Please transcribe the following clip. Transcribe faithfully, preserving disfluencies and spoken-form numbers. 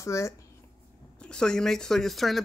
Of it. So you make, so you just turn the